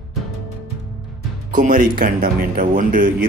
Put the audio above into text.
குமரிக்கண்டம் என்ற ஒன்று.